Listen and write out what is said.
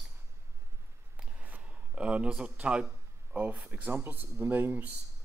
Another type of examples, the names